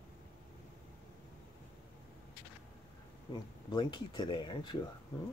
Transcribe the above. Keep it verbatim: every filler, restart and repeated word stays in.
Blinky today, aren't you? Hmm?